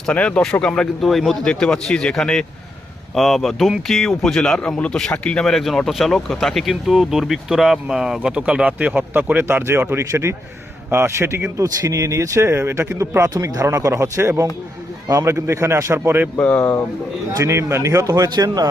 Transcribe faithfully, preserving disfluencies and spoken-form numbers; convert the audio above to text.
স্থানে দর্শক, আমরা কিন্তু এই মুহূর্তে দেখতে পাচ্ছি যেখানে আহ, দুমকি উপজেলার মূলত শাকিল নামের একজন অটোচালক, তাকে কিন্তু দুর্বৃত্তরা আহ, গতকাল রাতে হত্যা করে তার যে অটোরিকশাটি আহ, সেটি কিন্তু ছিনিয়ে নিয়েছে। এটা কিন্তু প্রাথমিক ধারণা করা হচ্ছে এবং আমরা কিন্তু এখানে আসার পরে আহ, যিনি নিহত হয়েছেন।